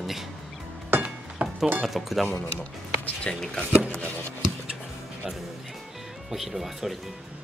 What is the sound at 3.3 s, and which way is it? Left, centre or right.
Speech, centre.